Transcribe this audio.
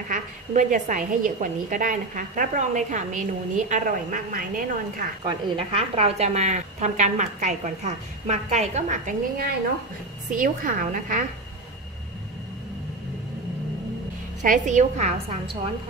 นะคะเพื่อนจะใส่ให้เยอะกว่านี้ก็ได้นะคะรับรองเลยค่ะเมนูนี้อร่อยมากมายแน่นอนค่ะก่อนอื่นนะคะเราจะมาทำการหมักไก่ก่อนค่ะหมักไก่ก็หมักกันง่ายๆเนาะซีอิ๊วขาวนะคะ ใช้ซีอิ๊วขาว3ช้อนค่ะ